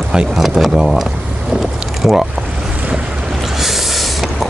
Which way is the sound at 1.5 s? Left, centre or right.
Centre.